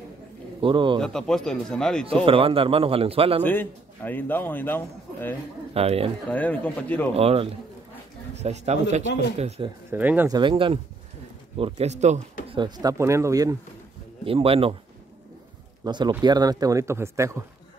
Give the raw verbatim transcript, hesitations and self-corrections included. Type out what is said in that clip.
Puro. Ya está puesto el escenario y todo. Super banda Hermanos Valenzuela, ¿no? Sí, ahí andamos, ahí andamos. Eh. Está bien. Está bien, mi compa Chiro. Órale. Pues ahí está, muchachos, para que se, se vengan, se vengan. Porque esto se está poniendo bien, bien bueno. No se lo pierdan este bonito festejo.